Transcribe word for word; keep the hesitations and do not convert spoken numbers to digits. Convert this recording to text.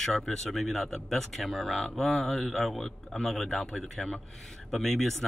Sharpest or maybe not the best camera around. Well, I, I, I'm not gonna downplay the camera, but maybe it's not.